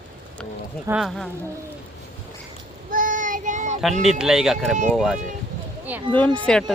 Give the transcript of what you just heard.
તો શું હા હા હા ઠંડી જ લાગ્યા કરે બહુ આજે. જો ને સેટ.